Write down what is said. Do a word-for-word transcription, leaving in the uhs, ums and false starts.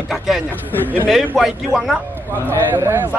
Kenya imeibwa ikiwa ng'a.